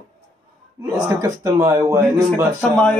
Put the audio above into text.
Nin iska kaftamaayo waaye. Nin iska kaftamaayo.